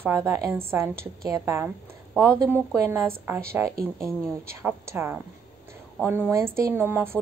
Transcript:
Father and son together, while the Mokoenas usher in a new chapter. On Wednesday, Nomafu